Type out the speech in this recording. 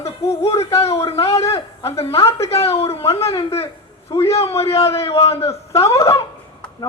அந்த ஊருக்காக ஒரு நாடு, அந்த நாட்டுக்காக ஒரு மன்னன் என்று சுயமரியாதை வாழ்ந்த சமூகம்.